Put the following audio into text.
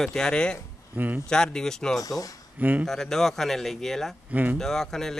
ત્યારે 4 દિવસનો હતો ત્યારે દવાખાને લઈ ગયેલા. દવાખાને.